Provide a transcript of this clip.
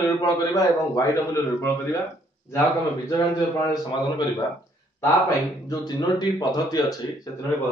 ନିରୂପଣ କରିବା ଏବଂ y ର ମୂଲ୍ୟ ନିରୂପଣ କରିବା, ଯାହାକୁ ଆମେ ବୀଜଗାଣିତିକ ପ୍ରଣାଳୀରେ ସମାଧାନ କରିବା। ତା ପାଇଁ ଯୋଉ ତିନୋଟି ପଦ୍ଧତି ଅଛି, ସେ ତିନୋଟି।